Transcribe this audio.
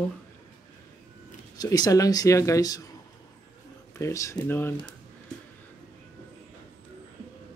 So isa lang siya, guys. Pairs, yun.